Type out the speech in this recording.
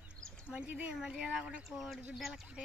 మంచిది, మంచిగా రాకుండా కోడి గుడ్డల.